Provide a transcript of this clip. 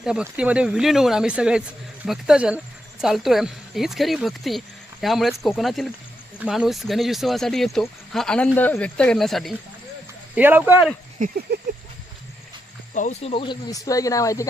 त्या भक्तीमध्ये विलीन होऊन आम्ही सगळेच भक्तजन चालतोय. हीच खरी भक्ती. यामुळेच कोकणातील माणूस गणेशोत्सवासाठी येतो, हा आनंद व्यक्त करण्यासाठी. ये लवकर. पाऊस तुम्ही बघू शकता, दिसतोय की नाही माहिती.